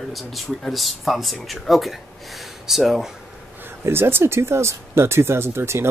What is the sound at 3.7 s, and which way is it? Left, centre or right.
Speech, right.